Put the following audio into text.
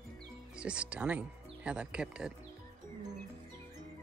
It's just stunning how they've kept it.